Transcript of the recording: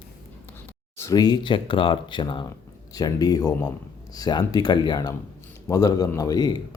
శ్రీచక్రార్చన, చండీ హోమం, శాంతి కళ్యాణం మొదలగున్నవి.